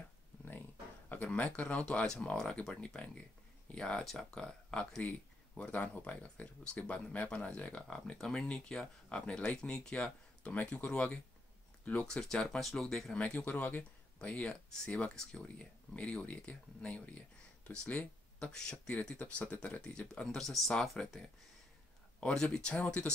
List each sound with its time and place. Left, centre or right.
0.5 s speech: left; by 13.2 s centre
13.2 s speech: centre